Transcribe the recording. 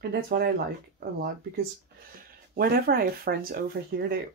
And that's what I like a lot, because whenever I have friends over here, they